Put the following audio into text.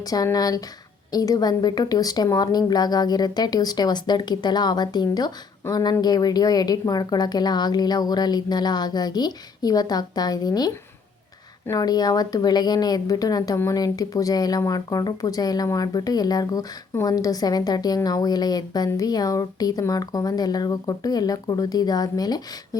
Channel. ಇದು ಬಂದುಬಿಟ್ಟು Tuesday morning blog ಆಗಿರುತ್ತೆ. ಟ್ಯೂಸ್ಡೇ ಹೊಸ್ದಡ್ಕಿತ್ತಲ್ಲ ಆವತ್ತಿಂದು. ನನಗೆ ವಿಡಿಯೋ ಎಡಿಟ್ ಮಾಡ್ಕೊಳ್ಳೋಕ್ಕೆಲ್ಲ ಆಗಲಿಲ್ಲ, ಊರಲ್ಲಿ ಇದ್ನಲ್ಲ, ಹಾಗಾಗಿ ಇವತ್ತು ಹಾಕ್ತಾಯಿದ್ದೀನಿ ನೋಡಿ. ಆವತ್ತು ಬೆಳಗ್ಗೆನೇ ಎದ್ಬಿಟ್ಟು ನನ್ನ ತಮ್ಮನ ಹೆಂಡ್ತಿ ಪೂಜೆ ಎಲ್ಲ ಮಾಡಿಕೊಂಡ್ರು. ಪೂಜೆ ಎಲ್ಲ ಮಾಡಿಬಿಟ್ಟು ಎಲ್ಲರಿಗೂ ಒಂದು 7:30 ಹಂಗೆ ನಾವು ಎಲ್ಲ ಎದ್ದು ಬಂದ್ವಿ. ಅವ್ರು ಟೀ ಮಾಡ್ಕೊಬಂದು ಎಲ್ಲರಿಗೂ ಕೊಟ್ಟು ಎಲ್ಲ ಕುಡಿದು ಇದಾದಮೇಲೆ.